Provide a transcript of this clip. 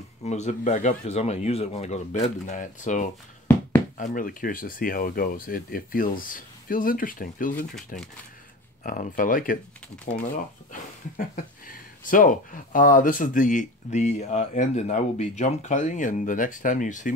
I'm gonna zip it back up because I'm gonna use it when I go to bed tonight. So I'm really curious to see how it goes. It feels interesting. Feels interesting. If I like it, I'm pulling it off. So this is the end, and I will be jump cutting, and the next time you see